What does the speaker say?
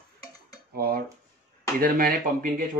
और इधर मैंने पंपकिन के छोटे।